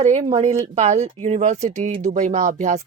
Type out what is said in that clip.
Manipal university દુબઈમાં અભ્યાસ.